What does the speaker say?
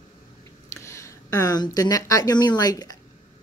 I mean, like,